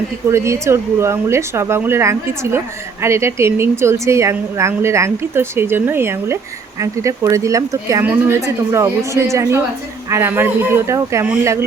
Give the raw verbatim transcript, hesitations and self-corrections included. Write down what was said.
আংটি করে দিয়েছে ওর বুড়ো আঙুলের, সব আঙুলের আংটি ছিল, আর এটা ট্রেন্ডিং চলছে এই আঙুলের আংটি, তো সেই জন্য এই আঙুলে আংটিটা করে দিলাম। তো কেমন হয়েছে তোমরা অবশ্যই জানিও, আর আমার ভিডিওটাও কেমন লাগলো।